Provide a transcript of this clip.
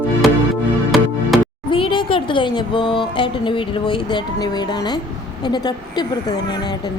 Video ഒക്കെ എടുത്ത് കഴിഞ്ഞപ്പോൾ ഏട്ടന്റെ വീട്ടിൽ പോയി. ഇത് ഏട്ടന്റെ വീടാണ്. എന്റെ തൊട്ടിപ്പുറത്ത് തന്നെയാണ് ഏട്ടന്റെ.